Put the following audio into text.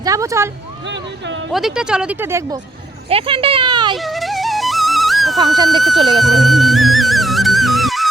যাবো চল, ওদিকটা চল, ওদিকটা দেখবো। এখানটায় আয়। ও ফাংশন দেখতে চলে গেছে।